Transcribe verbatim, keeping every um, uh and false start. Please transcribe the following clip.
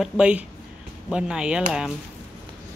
ét bê. Bên này là.